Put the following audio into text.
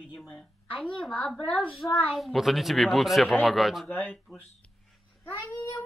Они воображаемые. Вот они тебе и будут все помогать. Помогают пусть. Но они не